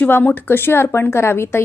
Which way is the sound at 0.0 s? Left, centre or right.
Left.